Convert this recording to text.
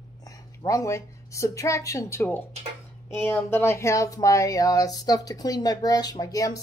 Wrong way. Subtraction tool. And then I have my stuff to clean my brush, my Gam.